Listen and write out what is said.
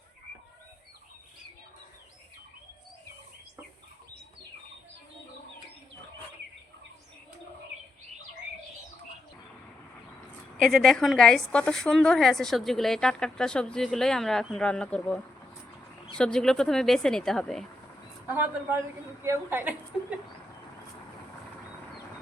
এই যে দেখুন গাইস, কত সুন্দর হয়ে আছে সবজিগুলো। এই টাটকা টাটকা সবজিগুলোই আমরা এখন রান্না করব। সবজিগুলো প্রথমে বেছে নিতে হবে। আমাদের বাড়িতে কিন্তু কেউ খায় না।